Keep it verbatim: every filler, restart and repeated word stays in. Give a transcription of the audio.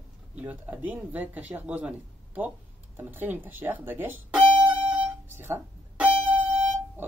להיות עדין וקשיח בו זמנית. פה אתה מתחיל עם קשיח, דגש, סליחה.